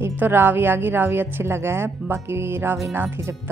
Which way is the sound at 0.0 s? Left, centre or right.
Right.